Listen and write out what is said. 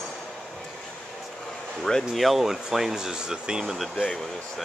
Red and yellow and flames is the theme of the day with this thing.